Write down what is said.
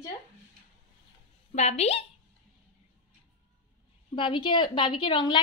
বাবি, বাবিকে রং।